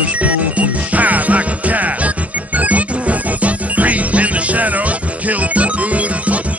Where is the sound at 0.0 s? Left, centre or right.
Right.